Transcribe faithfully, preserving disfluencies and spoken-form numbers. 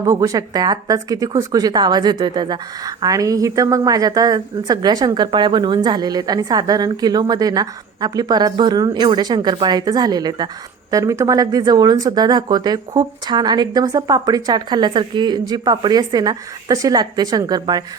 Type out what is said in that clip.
बघू शकताय आत्ताच किती खुसखुशीत आवाज येतोय त्याचा. आणि इथं मग माझ्या आता सगळ्या शंकरपाळ्या बनवून झालेल्या आहेत आणि साधारण किलोमध्ये ना आपली परात भरून एवढ्या शंकरपाळ्या इथं झालेल्या आहेत. तर मी तुम्हाला अगदी जवळून सुद्धा दाखवते. खूप छान आणि एकदम असं पापडी चाट खाल्ल्यासारखी जी पापडी असते ना तशी लागते शंकरपाळे.